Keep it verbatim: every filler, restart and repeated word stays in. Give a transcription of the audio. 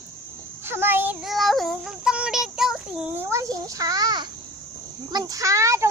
ทำไมเราถึงต้องเรียกเจ้าสิ่งนี้ว่าชิงช้า มันช้าตรง